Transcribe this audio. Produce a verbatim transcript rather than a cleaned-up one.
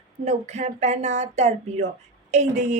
နှုတ်ခမ်းပန်းနာတက်ပြီးတော့အိန္ဒြေ။